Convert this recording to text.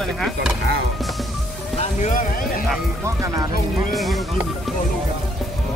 นะฮะ ตอนเช้า ร้านเนื้อไง เหมาะขนาด เนื้อให้เขากินพ่อลูกกัน